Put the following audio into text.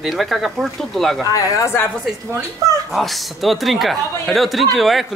Ele vai cagar por tudo lá agora. Ah, é azar, vocês que vão limpar. Nossa, tô Trinca. Cadê o Trinca e o Hércules?